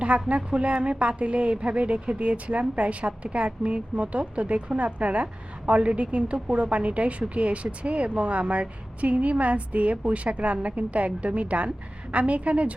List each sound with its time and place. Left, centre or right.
0.0 s a woman's voice: right